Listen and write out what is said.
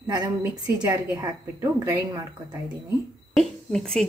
ನಾನು ಮಿಕ್ಸಿ ಜಾರ್ಗೆ ಹಾಕಿಬಿಟ್ಟು ಗ್ರೈಂಡ್ ಮಾಡ್ಕೋತಾ ಇದ್ದೀನಿ. ಮಿಕ್ಸಿ.